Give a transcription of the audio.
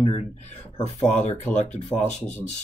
Her father collected fossils and